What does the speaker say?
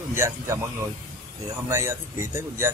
Quỳnh Gia xin chào mọi người. Thì hôm nay thiết bị tế Quỳnh Gia.